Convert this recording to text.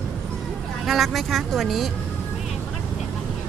น่ารักไหมคะตัวนี้